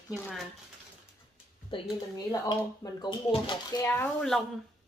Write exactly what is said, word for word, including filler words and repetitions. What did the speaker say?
Nhưng mà tự nhiên mình nghĩ là ô, mình cũng mua một cái áo lông.